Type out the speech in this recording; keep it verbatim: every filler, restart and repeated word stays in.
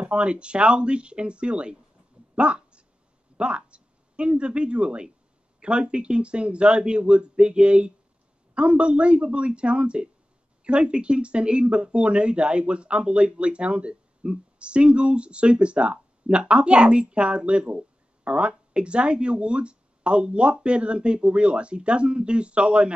Find it childish and silly. But, but, individually, Kofi Kingston, Xavier Woods, Big E, unbelievably talented. Kofi Kingston, even before New Day, was unbelievably talented. Singles superstar. Now, upper Yes. mid-card level. All right. Xavier Woods, a lot better than people realize. He doesn't do solo